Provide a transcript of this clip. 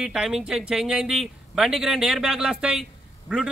Timing change అయింది. బండికి రెండు ఎయిర్ బ్యాగ్లు వస్తాయి. బ్లూటూత్.